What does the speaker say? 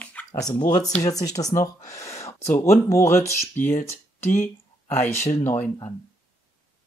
Also Moritz sichert sich das noch. So, und Moritz spielt die Eichel 9 an.